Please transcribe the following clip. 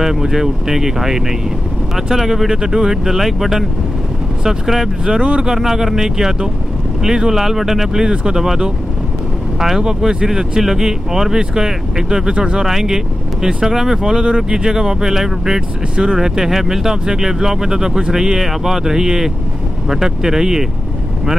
मुझे उठने की घाई नहीं है। अच्छा लगे वीडियो तो do hit the like button, subscribe ज़रूर करना अगर नहीं किया तो प्लीज़, वो लाल बटन है प्लीज़ उसको दबा दो। I hope आपको ये सीरीज़ अच्छी लगी और भी इसका एक दो एपिसोड्स और आएंगे। इंस्टाग्राम में फॉलो ज़रूर कीजिएगा, वहाँ पे लाइव अपडेट्स शुरू रहते हैं। मिलता हूँ आपसे अगले व्लॉग में, तब तक खुश रहिए, आबाद रहिए, भटकते रहिए। मैंने।